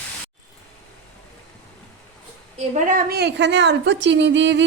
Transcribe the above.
এবারে আমি এখানে অল্প চিনি দিয়ে।